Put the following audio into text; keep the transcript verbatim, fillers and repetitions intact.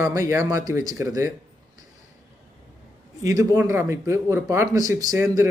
ஏமாற்றி வச்சுக்கிறது, இது போன்ற அமைப்பு. ஒரு பார்ட்னர்ஷிப் சேர்ந்து.